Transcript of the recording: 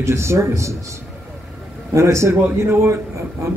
Religious services. And I said, well, you know what?